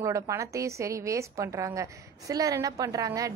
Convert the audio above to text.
அவங்களோட பணத்தையும் சரி வேஸ்ட் பண்ணுறாங்க. சிலர் என்ன பண்ணுறாங்க,